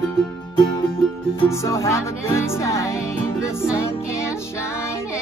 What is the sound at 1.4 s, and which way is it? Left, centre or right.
Speech, centre.